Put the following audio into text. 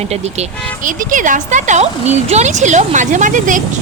দিকে। এদিকে রাস্তাটাও নির্জনই ছিল, মাঝে মাঝে।